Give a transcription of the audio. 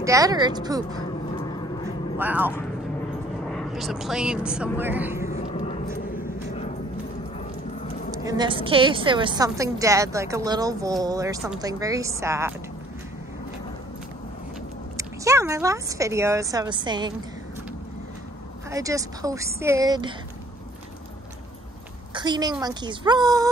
Dead or it's poop. Wow. There's a plane somewhere. In this case, it was something dead, like a little vole or something very sad. Yeah, my last video, as I was saying, I just posted cleaning monkey's roll.